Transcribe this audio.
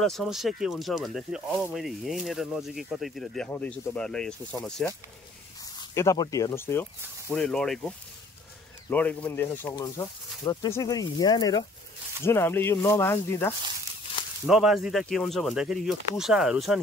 एउटा समस्या के हुन्छ भन्दाखेरि अब मैले यहीँनिर नजिकै कतैतिर देखाउँदैछु तपाईँहरूलाई यसको समस्या। यतापट्टि हेर्नुहोस् त, यो पुरै लडेको पनि देख्न सक्नुहुन्छ। र त्यसै गरी यहाँनिर जुन हामीले यो नभाँचिदिँदा के हुन्छ भन्दाखेरि यो टुसाहरू छ नि।